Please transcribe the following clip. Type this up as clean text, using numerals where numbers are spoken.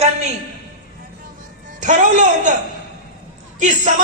त्यांनी ठरवलं होतं की समाज.